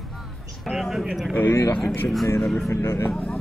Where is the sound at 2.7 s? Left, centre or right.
Left.